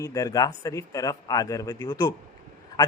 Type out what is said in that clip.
દરગાહ શરીફ તરફ આગળ વધ્યું હતું. આ